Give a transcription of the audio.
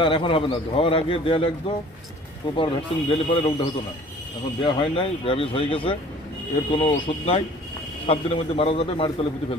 আর এখন হবে না, হওয়ার আগে দেওয়া লাগতো, প্রপার ভ্যাকসিন দিলে পরে রোগটা হতো না। এখন দেওয়া হয় নাই, র্যাবিস হয়ে গেছে, এর কোনো ওষুধ নাই, 7 দিনের মধ্যে মারা যাবে, মাটির তলে পুঁতে ফেলবে।